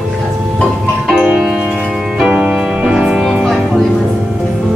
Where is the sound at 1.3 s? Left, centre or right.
Centre.